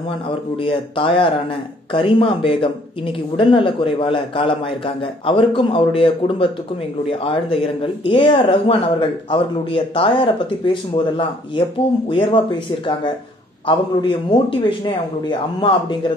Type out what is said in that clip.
ரஹ்மான் அவர்களுடைய தாயாரான கரீமா பேகம் இன்னைக்கு உடல்நல குறைவால காலமாயிருக்காங்க. அவருக்கும் அவருடைய குடும்பத்துக்கும் எங்களுடைய ஆழ்ந்த இரங்கல். AR Rahman அவர்கள் அவர்களுடைய தாயாரை பத்தி பேசும்போதெல்லாம் எப்பவும் உயர்வா பேசியிருக்காங்க. அவங்களுடைய மோட்டிவேஷனே அவங்களுடைய அம்மா அப்படிங்கிறது.